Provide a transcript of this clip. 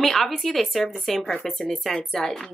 I mean, obviously they serve the same purpose in the sense that